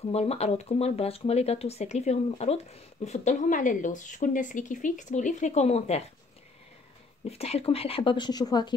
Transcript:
كما المقروط، كما البراج، كما les gâteaux secs اللي فيهم المقروط، نفضلهم على اللوز. شكون الناس اللي كيفي؟ كتبوا لي في les commentaires. نفتح لكم الحبة باش نشوفوها.